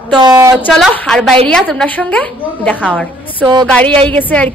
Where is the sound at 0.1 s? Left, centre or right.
Centre.